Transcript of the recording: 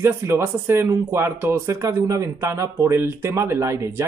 Si lo vas a hacer en un cuarto, cerca de una ventana, por el tema del aire, ya